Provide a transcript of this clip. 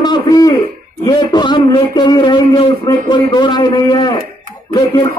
माफी ये तो हम लेके ही रहेंगे, उसमें कोई दो राय नहीं है, लेकिन।